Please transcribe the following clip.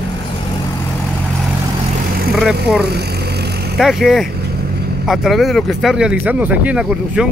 Reportaje a través de lo que está realizándose aquí en la construcción.